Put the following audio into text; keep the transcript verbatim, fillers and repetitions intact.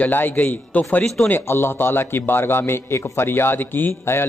जलाई गई तो फरिश्तों ने अल्लाह ताला की बारगाह में एक फरियाद की, ऐ।